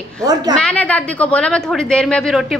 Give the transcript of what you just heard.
और क्या? मैंने दादी को बोला मैं थोड़ी देर में अभी रोटी।